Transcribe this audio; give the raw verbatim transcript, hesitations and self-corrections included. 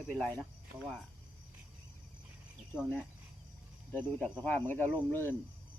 ไม่เป็นไรนะ เพราะว่า ช่วงเนี้ย จะดูจากสภาพมันก็จะร่มรื่น